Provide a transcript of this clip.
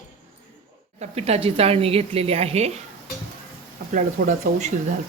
आता पिठाची चाळणी घेतलेली आहे. आपल्याला थोडासा उशीर झाला.